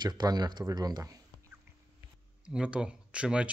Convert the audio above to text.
W praniu, jak to wygląda. No to trzymajcie.